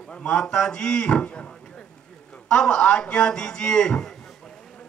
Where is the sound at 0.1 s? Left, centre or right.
Centre.